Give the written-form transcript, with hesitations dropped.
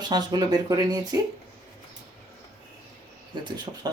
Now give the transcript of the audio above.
শাঁসগুলো বের করে নিয়েছি, সব।